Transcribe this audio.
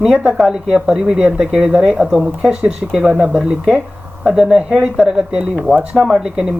ನಿಯತಕಾಲಿಕೆಯ ಪರಿವಿಡಿ ಅಂತ ಕೇಳಿದ್ದಾರೆ, ಅಥವಾ ಮುಖ್ಯ ಶೀರ್ಷಿಕೆಗಳನ್ನು ಬರಲಿಕ್ಕೆ, ಅದನ್ನು ಹೇಳಿ ತರಗತಿಯಲ್ಲಿ ವಾಚನ ಮಾಡಲಿಕ್ಕೆ ನಿಮ್ಗೆ.